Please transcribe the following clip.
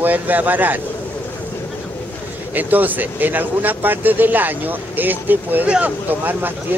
Vuelve a parar. Entonces, en algunas partes del año, este puede tomar más tiempo.